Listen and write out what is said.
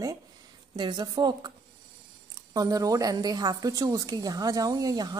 There is a fork on the road and they have to choose कि यहाँ जाऊँ या यहाँ।